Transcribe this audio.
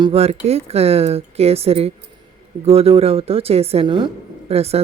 అమ్మవారికి కేసరి గోధుమ రవ్వతో చేశాను ప్రసాదం.